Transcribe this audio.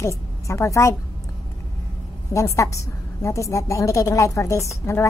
Example 5, then stops. Notice that the indicating light for this number 1.